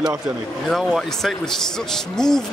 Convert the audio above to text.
Laugh, Johnny. You know what? You say it with such smooth.